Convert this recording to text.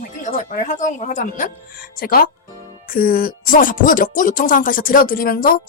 끊겨서 말을 하던 걸 하자면은 제가 그 구성을 다 보여드렸고 요청사항까지 다 드려드리면서.